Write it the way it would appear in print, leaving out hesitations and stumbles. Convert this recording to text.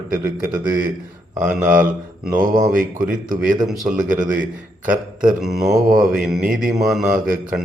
இருக்கிறது. ஆனால் நோவாவை குறித்து வேதம் சொல்லுகிறது, கர்த்தர் நோவாவை நீதிமானாக.